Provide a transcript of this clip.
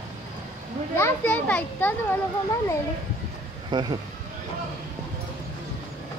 Já sei, pai. Todo ano eu vou andar nele.